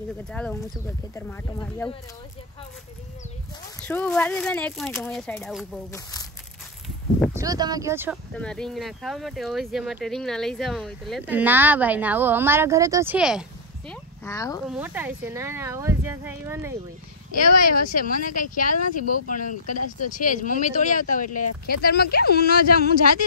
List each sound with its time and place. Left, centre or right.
0.3 s speech: centre
3.8 s speech: centre
5.9 s speech: centre
7.3 s speech: centre
8.4 s speech: centre
14.2 s speech: centre
14.7 s speech: centre
17.3 s speech: left